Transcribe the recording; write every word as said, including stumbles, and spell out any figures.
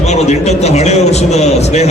ಸುಮಾರು ಒಂದು ಎಂಟತ್ತು ಹಳೆಯ ವರ್ಷದ ಸ್ನೇಹ.